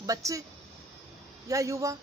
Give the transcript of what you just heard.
बच्चे या युवा।